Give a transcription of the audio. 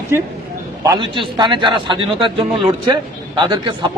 বালুচিস্তানে যারা স্বাধীনতার জন্য লড়ছে তাদেরকে সাপোর্ট।